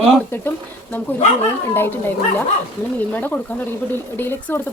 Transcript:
കൊടുത്തിട്ടും നമുക്കൊരു ഗുണവും ഉണ്ടായിട്ടുണ്ടായിരുന്നില്ല. നമ്മൾ മിൽമയുടെ കൊടുക്കാൻ തുടങ്ങിയപ്പോൾ ഡീലക്സ് കൊടുത്തപ്പോൾ.